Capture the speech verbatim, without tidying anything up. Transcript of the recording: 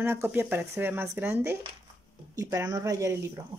Una copia para que se vea más grande y para no rayar el libro.